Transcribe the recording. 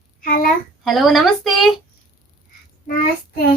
Hello. Hello, ನಮಸ್ತೆ. ನಮಸ್ತೆ.